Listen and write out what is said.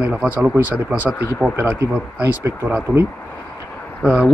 La fața locului s-a deplasat echipa operativă a inspectoratului.